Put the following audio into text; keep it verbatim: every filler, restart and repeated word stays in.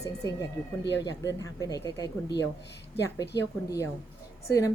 เซ็งๆอยากอยู่คนเดียวอยากเดินทางไปไหนไกลๆคนเดียว อยากไปเที่ยวคนเดียว ซื้อน้ำ